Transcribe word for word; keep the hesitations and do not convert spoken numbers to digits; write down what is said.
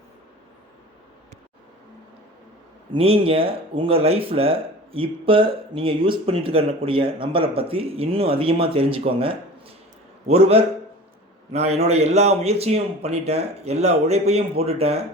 நீங்கள் உங்கள் லைஃப்பில் இப்போ நீங்கள் யூஸ் பண்ணிட்டு இருக்கக்கூடிய நம்பரை பற்றி இன்னும் அதிகமாக தெரிஞ்சுக்கோங்க. ஒருவர் நான் என்னோடய எல்லா முயற்சியும் பண்ணிட்டேன், எல்லா உழைப்பையும் போட்டுட்டேன்.